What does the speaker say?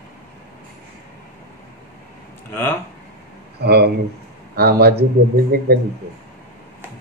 हाँ? हाँ, मस्जिद के बिल्डिंग के नीचे।